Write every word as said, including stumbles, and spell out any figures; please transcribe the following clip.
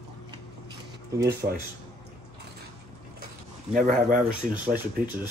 Look at this slice. Never have I ever seen a slice of pizza this